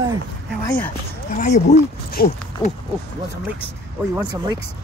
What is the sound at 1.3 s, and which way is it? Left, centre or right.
Speech, left.